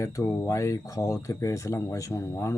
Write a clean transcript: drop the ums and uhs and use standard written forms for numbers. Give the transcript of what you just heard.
যেহেতু ওয়াই খ হতে পেয়েছিলাম ওয়াই সমান ওয়ান।